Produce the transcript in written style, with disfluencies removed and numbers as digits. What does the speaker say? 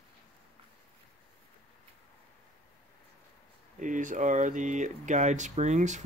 These are the guide springs.